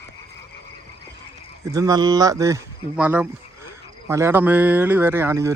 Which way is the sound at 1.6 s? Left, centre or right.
Centre.